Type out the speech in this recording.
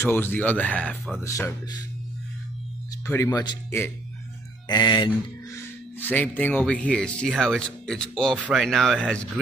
Controls the other half of the service. That's pretty much it. And same thing over here. See how it's off right now? It has green.